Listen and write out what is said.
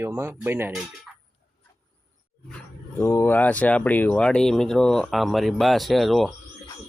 વિડીયોમાં બન્યા રહેજો. તો આ છે આપણી વાડી મિત્રો. આ મારી બા છે, જો.